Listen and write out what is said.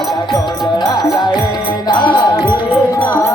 गोंधळाला येना. येना.